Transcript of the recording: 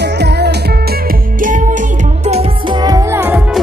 Qué bonito es bailar.